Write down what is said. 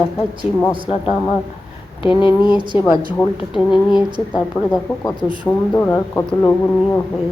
দেখাচ্ছি মশলাটা আমার টেনে নিয়েছে বা ঝোলটা টেনে নিয়েছে। তারপরে দেখো কত সুন্দর আর কত লোভনীয় হয়ে।